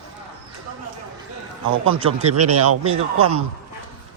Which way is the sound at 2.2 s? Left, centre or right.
Right.